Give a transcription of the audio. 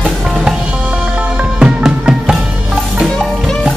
(no speech)